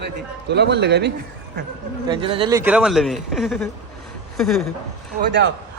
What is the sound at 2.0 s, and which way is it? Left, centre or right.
Speech, centre.